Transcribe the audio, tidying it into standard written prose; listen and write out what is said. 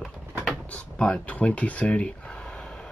by 2030.